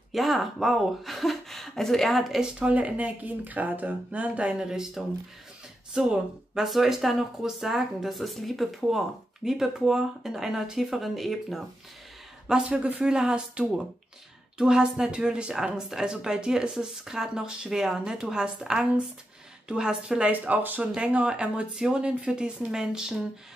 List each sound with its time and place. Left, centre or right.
0.1 s speech: centre
2.4 s speech: centre
4.6 s speech: centre
12.4 s speech: centre
20.2 s speech: right; by 23.2 s centre